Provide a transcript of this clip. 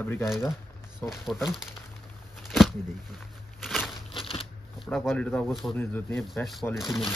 Fabric आएगा, soft cotton. ये देखिए कपड़ा क्वालिटी तो आपको सोचने की जरूरत नहीं है, बेस्ट क्वालिटी मिल।